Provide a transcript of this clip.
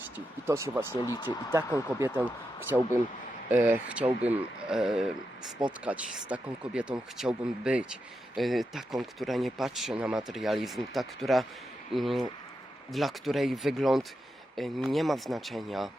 I to się właśnie liczy. I taką kobietę chciałbym spotkać, z taką kobietą chciałbym być. Taką, która nie patrzy na materializm, ta, dla której wygląd nie ma znaczenia.